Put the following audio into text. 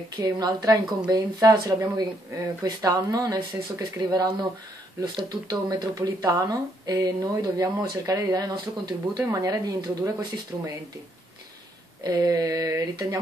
Che un'altra incombenza ce l'abbiamo quest'anno, nel senso che scriveranno lo statuto metropolitano e noi dobbiamo cercare di dare il nostro contributo in maniera di introdurre questi strumenti. Riteniamo